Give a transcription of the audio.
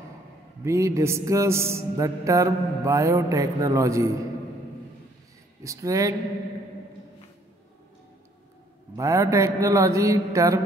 We discuss the term biotechnology. Student, biotechnology term.